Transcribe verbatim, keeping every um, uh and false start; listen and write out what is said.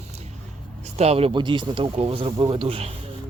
Ставлю, бо дійсно толково зробили дуже.